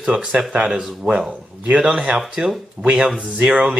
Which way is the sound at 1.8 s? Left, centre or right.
Right.